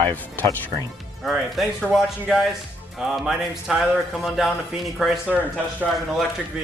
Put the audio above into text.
Touchscreen. All right, thanks for watching, guys. My name's Tyler. Come on down to Feeney Chrysler and test drive an electric vehicle.